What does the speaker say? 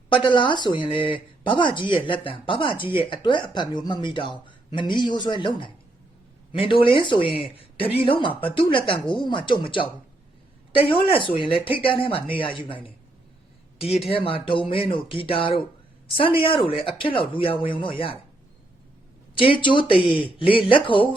ပတလားဆိုရင်လေဘဘကြီးရဲ့လက်တံဘဘကြီးရဲ့အတွဲအဖက်မျိုးမမီတောင်မနီးရိုးဆွဲလုံနိုင်တယ်မင်ဒိုလင်းဆိုရင်တပြည်လုံးမှာဘသူလက်တံကိုမှကြုံမကြောက်ဘူး။တယောလက်ဆိုရင်လည်းထိတ်တန်းထဲမှာနေရာယူနိုင်တယ်ဒီအထဲမှာဒုံမင်းတို့ဂီတာတို့စန္ဒရားတို့လည်းအဖြစ်လောက်လူရဝင်ုံတော့ရတယ်။ကြေးကျိုးတရေလေလက်ခုပ်။